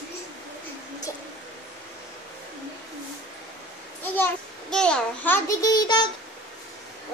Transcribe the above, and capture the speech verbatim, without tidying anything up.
They are, they are hot dog.